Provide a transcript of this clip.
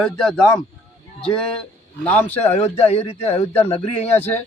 અયોધ્યા ધામ જે નામ છે અયોધ્યા, એ રીતે અયોધ્યા નગરી અહીંયા છે.